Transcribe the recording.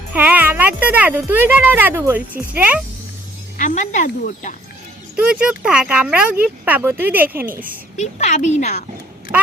হ্যাঁ, আমার তো দাদু, তুই কেন দাদু বলছিস রে? আমার দাদু ওটা। তুই চুপ থাক, আমরাও গিফট পাবো, তুই দেখে নিস। তুই পাবি না।